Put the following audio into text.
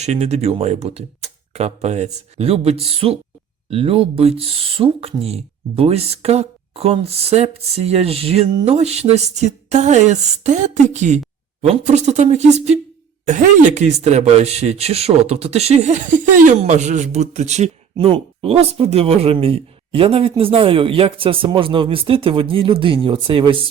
Ще й не дебіл має бути. Капець. Любить сукні, близька концепція жіночності та естетики. Вам просто там якийсь гей якийсь треба ще, чи що? Тобто ти ще й геєм можеш бути, чи. Ну, господи боже мій. Я навіть не знаю, як це все можна вмістити в одній людині, оцей весь.